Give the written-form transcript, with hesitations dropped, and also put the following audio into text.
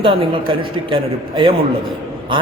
എന്താ നിങ്ങൾക്ക് അനുഷ്ഠിക്കാനൊരു ഭയമുള്ളത്?